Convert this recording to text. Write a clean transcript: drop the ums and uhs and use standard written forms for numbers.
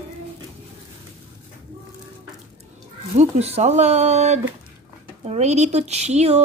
Buko salad. Ready to chill.